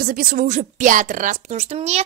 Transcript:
Записываю уже 5 раз, потому что мне